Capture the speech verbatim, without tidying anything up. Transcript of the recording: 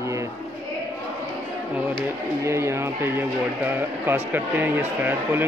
ये और ये यहाँ पे ये वोट कास्ट करते हैं, ये सफ़ेद पोलिंग।